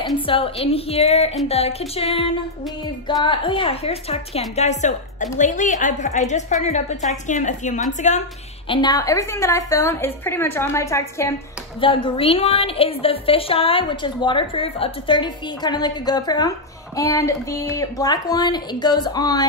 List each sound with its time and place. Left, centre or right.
0.3 s a woman's voice: centre
8.6 s a woman's voice: centre